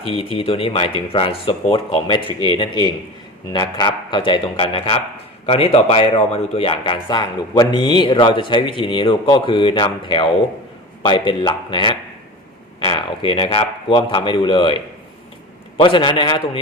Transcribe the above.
T T ตัวนี้หมายถึง transpose ของ matrix A นั่นเองนะครับ เข้าใจตรงกันนะครับ คราวนี้ต่อไปเรามาดูตัวอย่างการสร้างลูก วันนี้เราจะใช้วิธีนี้ลูกก็คือนำแถวไปเป็นหลักนะฮะ โอเคนะครับครูอ้อมทำให้ดูเลย เพราะฉะนั้นนะฮะตรงนี้